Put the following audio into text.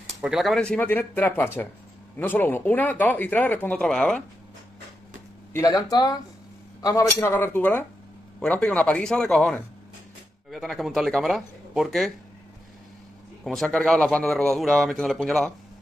Porque la cámara encima tiene tres parches. No solo uno. Una, dos y tres, respondo otra vez, ¿vale? Y la llanta, vamos a ver si no agarra el tubo, ¿verdad? Pues le han pegado una paliza de cojones. Me voy a tener que montarle cámara porque, como se han cargado las bandas de rodadura metiéndole puñaladas.